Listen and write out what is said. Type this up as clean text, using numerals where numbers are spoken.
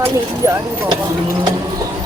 আরে বাবা।